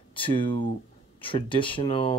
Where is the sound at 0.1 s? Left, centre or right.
Centre.